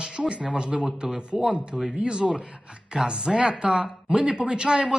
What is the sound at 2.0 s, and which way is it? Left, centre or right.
A man's voice, right.